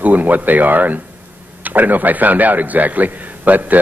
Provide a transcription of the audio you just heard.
Who and what they are, and I don't know if I found out exactly, but